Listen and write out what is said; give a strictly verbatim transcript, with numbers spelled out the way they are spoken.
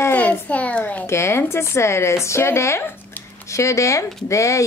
Kentrosaurus. Show them. Show them. There.